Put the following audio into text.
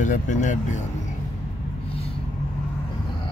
Up in that building.